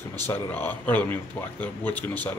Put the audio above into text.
Going to set it off, or I mean the black, the wood's going to set